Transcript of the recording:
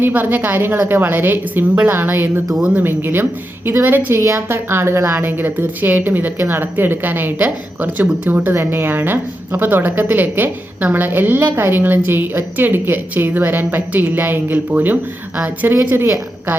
ഈ പറഞ്ഞ കാര്യങ്ങളൊക്കെ വളരെ സിമ്പിളാണ് എന്ന് തോന്നുമെങ്കിലും ഇതുവരെ ചെയ്യാത്ത ആളുകളാണെങ്കിൽ തീർച്ചയായിട്ടും ഇതൊക്കെ നടത്തിയെടുക്കാനായിട്ട് കുറച്ച് ബുദ്ധിമുട്ട് തന്നെയാണ്. അപ്പോൾ തുടക്കത്തിലൊക്കെ നമ്മൾ എല്ലാ കാര്യങ്ങളും ഒറ്റയടിക്ക് ചെയ്തു വരാൻ പറ്റിയില്ല എങ്കിൽ പോലും ചെറിയ ചെറിയ